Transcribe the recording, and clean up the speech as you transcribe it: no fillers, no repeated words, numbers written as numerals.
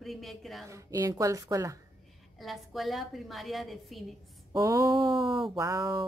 Primer grado. ¿Y en cuál escuela? La escuela primaria de Phoenix. Oh, wow.